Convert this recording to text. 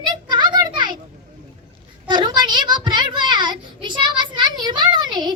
का घडतायत? तरुणपणी व प्रौढ वयात विषयवासना निर्माण होणे.